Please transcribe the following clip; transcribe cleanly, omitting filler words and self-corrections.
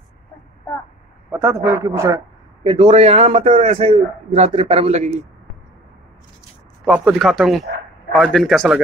पता तो फिर क्यों पूछ रहा है? ये डोर है यहाँ, मत ऐसे गिरा तेरे पैर में लगेगी। तो आपको दिखाता हूँ आज दिन कैसा लगा।